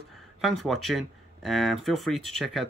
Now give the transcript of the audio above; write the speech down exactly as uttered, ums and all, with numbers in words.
Thanks for watching, and feel free to check out